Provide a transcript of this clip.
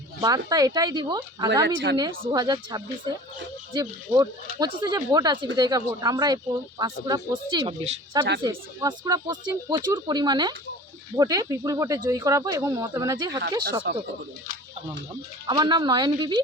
বার্তা এটাই দিব, আগামী দিনে 2026-এ যে ভোট, 25-এ যে ভোট আছে, বিধায়িকা ভোট, আমরা এই পাঁশকুড়া পশ্চিম 26-এ পাঁশকুড়া পশ্চিম প্রচুর পরিমাণে ভোটে, বিপুল ভোটে জয়ী করাবো এবং মমতা ব্যানার্জির হাতকে শক্ত করবো। আপনার নাম? আমার নাম নয়ন বিবি।